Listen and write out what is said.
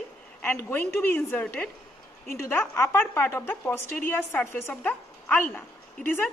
and going to be inserted into the upper part of the posterior surface of the ulna. It is a